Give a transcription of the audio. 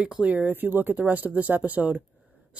Clear if you look at the rest of this episode.